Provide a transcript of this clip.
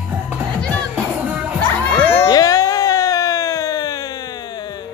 예!